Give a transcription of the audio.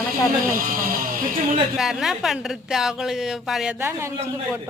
வேற என்ன பண்றது? அவங்களுக்கு பழையதான் நினைச்சிட்டு போட்டோம்.